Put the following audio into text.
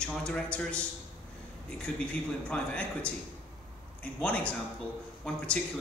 HR directors, it could be people in private equity. In one example, one particular